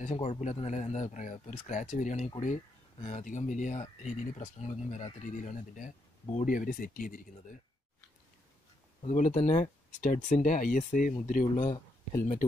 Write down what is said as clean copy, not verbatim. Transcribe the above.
അത്യാവശ്യം കുഴപ്പമില്ലാത്ത നല്ല, എന്താ പറയുക, ഇപ്പോൾ ഒരു സ്ക്രാച്ച് വരികയാണെങ്കിൽ കൂടി അധികം വലിയ രീതിയിൽ പ്രശ്നങ്ങളൊന്നും വരാത്ത രീതിയിലാണ് ഇതിന്റെ ബോഡി അവർ സെറ്റ് ചെയ്തിരിക്കുന്നത്. അതുപോലെ തന്നെ സ്റ്റഡ്സിന്റെ ISI മുദ്രയുള്ള ഹെൽമെറ്റ്.